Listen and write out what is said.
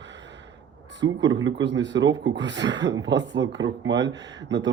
Цукор, глюкозний сироп, кокосове масло, крохмаль, натуральний.